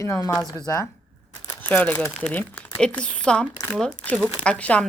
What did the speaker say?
İnanılmaz güzel. Şöyle göstereyim. Eti susamlı çubuk akşam.